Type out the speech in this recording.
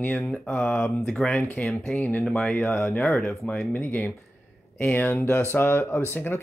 In the grand campaign into my narrative, my minigame. And so I was thinking,